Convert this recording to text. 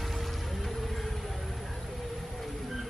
Ang hindi naman nangyari sa atin.